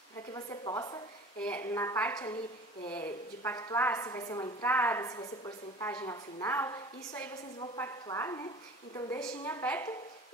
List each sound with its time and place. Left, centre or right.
0.3 s speech: centre
1.4 s a woman's voice: centre
3.4 s a woman's voice: centre